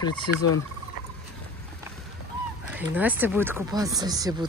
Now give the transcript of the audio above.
Сезон. И Настя будет купаться, все будут.